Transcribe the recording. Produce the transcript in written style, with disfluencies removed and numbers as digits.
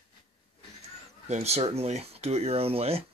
then certainly do it your own way.